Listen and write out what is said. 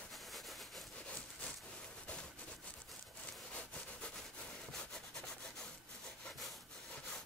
(no speech)